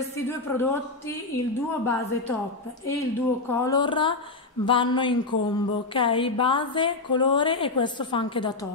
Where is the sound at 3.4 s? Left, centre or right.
Centre.